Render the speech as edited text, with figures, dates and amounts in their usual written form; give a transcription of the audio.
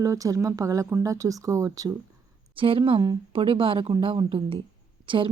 చర్మం పగలకుండా చూసుకోవచ్చు. చర్మం పొడిబారకుండా ఉంటుంది.